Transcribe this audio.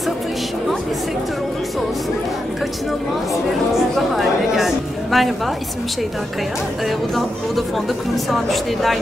Satış hangi sektör olursa olsun kaçınılmaz bir olgu haline geldi. Merhaba, ismim Şeyda Kaya. Vodafone'da kurumsal müşteriler